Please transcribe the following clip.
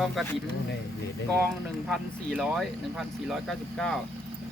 องกฐิน กอง 1,400 1,499